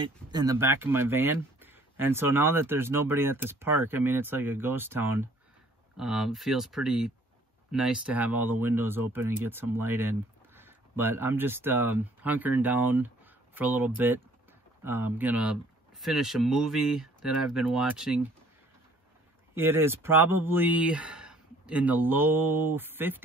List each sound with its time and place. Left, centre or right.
0.0 s speech: centre
19.5 s speech: centre